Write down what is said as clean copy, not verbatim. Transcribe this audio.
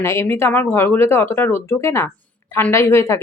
না। এমনিতে আমার ঘরগুলোতে অতটা রোদ ঢোকে না, ঠান্ডাই হয়ে থাকে।